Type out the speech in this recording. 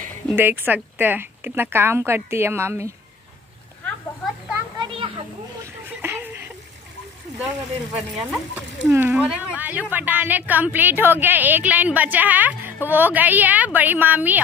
देख सकते हैं कितना काम करती है मामी। हाँ बहुत काम कर रही है। बालू पटाने कंप्लीट हो गया, एक लाइन बचा है, वो गई है बड़ी मामी।